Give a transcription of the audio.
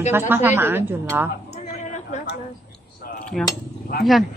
Pas mah sama aja lah. Ya. Iya.